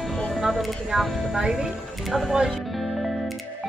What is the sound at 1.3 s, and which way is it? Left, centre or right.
Speech, centre.